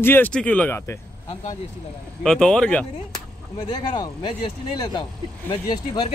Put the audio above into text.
GST क्यों लगाते? हम कहाँ जीएसटी लगाए? तो और क्या? मैं देख रहा हूँ, मैं जीएसटी नहीं लेता हूँ, मैं जीएसटी भर के।